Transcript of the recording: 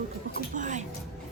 Покупай.